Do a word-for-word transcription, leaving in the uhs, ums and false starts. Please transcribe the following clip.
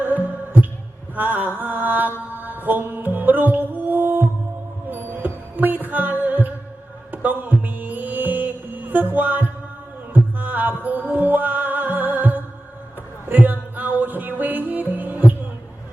ถ้าหากผมรู้ ไม่ทัน ต้องมีสักวัน ข้าผัว เรื่องเอาชีวิต